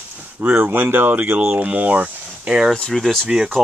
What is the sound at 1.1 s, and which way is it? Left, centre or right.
Speech, right.